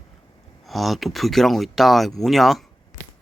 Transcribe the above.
아, 또 불길한 거 있다. 뭐냐?